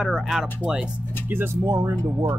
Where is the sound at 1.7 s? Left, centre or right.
Right.